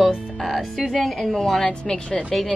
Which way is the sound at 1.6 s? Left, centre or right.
Left.